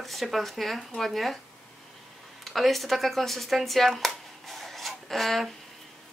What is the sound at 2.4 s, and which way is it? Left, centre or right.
Speech, centre.